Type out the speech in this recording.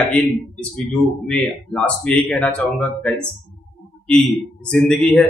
Again इस video में last में यही कहना चाहूंगा गाइस कि जिंदगी है।